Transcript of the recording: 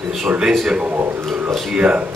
solvencia como lo hacía.